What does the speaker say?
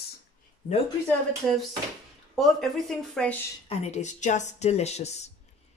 No preservatives, everything fresh, and it is just delicious.